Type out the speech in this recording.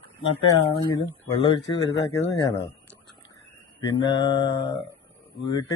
നട്ടയാണെങ്കിലും വെള്ളമൊഴിച്ച് വലുതാക്കിയത് ഞാനാണ്. പിന്നെ വീട്ടിൽ.